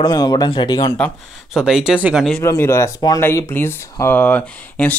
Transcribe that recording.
కూడా మేము ఇవ్వడానికి రెడీగా ఉంటాం. సో దయచేసి గణేష్ బ్రో మీరు రెస్పాండ్ అయ్యి ప్లీజ్.